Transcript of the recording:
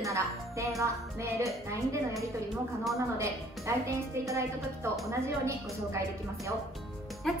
なら電話、メール、LINE でのやり取りも可能なので、来店していただいた時と同じようにご紹介できますよ。家